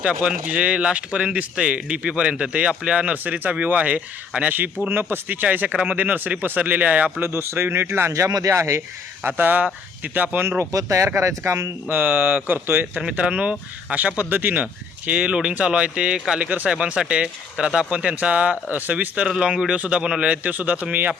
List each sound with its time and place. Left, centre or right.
0.0 s speech: right
3.2 s speech: right
7.2 s speech: right
8.1 s speech: right
9.2 s speech: right
10.6 s speech: right
11.9 s speech: right
13.0 s speech: centre